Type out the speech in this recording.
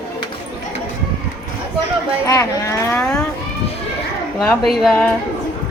હા, વાહ ભાઈ વાહ.